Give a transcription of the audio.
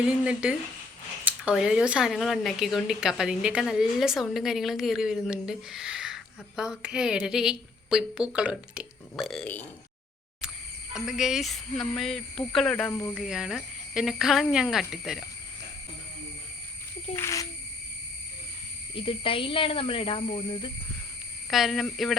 നിന്നിട്ട് ഓരോരോ സാധനങ്ങൾ ഉണ്ടാക്കിക്കൊണ്ടിരിക്കുക. അപ്പം അതിന്റെയൊക്കെ നല്ല സൗണ്ടും കാര്യങ്ങളും കയറി വരുന്നുണ്ട്. അപ്പോൾ ഒക്കെ 7:30 പോയി പൂക്കളിട്ടിട്ട് ബൈ. അപ്പം ഗൈസ്, നമ്മൾ പൂക്കളിടാൻ പോവുകയാണ്. എന്നെ കളം ഞാൻ കാട്ടിത്തരാം. ഇത് ടൈലാണ് നമ്മൾ ഇടാൻ പോകുന്നത്. കാരണം ഇവിടെ.